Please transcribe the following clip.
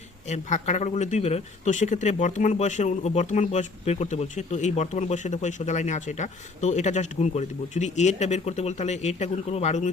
ভাগ কাটাকাটি করলে 2 বেরোয়। তো সেক্ষেত্রে বর্তমান বয়স বের করতে বলছে। তো এই বর্তমান বয়সে দেখো এই সোজা লাইনে আছে এটা, তো এটা জাস্ট গুণ করে দিব। যদি এরটা বের করতে বল তাহলে এরটা গুণ করবো 12 গুণ।